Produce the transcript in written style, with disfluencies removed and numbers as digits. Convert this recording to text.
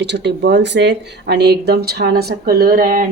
छोटे बॉल्स आहेत आणि एकदम छान असा कलर आहे. आणि